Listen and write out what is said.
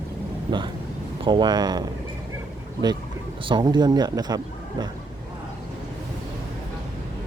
นะเพราะว่า เด็ก 2 เดือนเนี่ยนะครับนะ